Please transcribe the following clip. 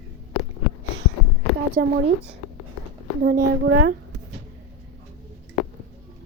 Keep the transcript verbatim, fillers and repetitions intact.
কাঁচামরিচ, ধনিয়ার গুঁড়া।